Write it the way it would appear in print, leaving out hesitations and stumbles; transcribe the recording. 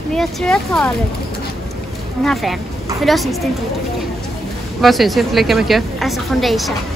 Men jag tror jag tar den här färgen. För då syns det inte lika mycket. Vad syns inte lika mycket? Alltså foundation.